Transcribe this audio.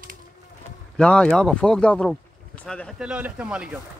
لا يابا فوق دا اضرب. بس هذا حتى لو لحته ما لقى.